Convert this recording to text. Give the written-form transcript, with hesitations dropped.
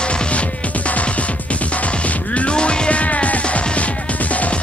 Lui è.